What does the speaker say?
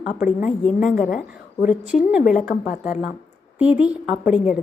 அப்படின்னா என்னங்கிற ஒரு சின்ன விளக்கம் பார்த்தரலாம். திதி அப்படிங்கிறது.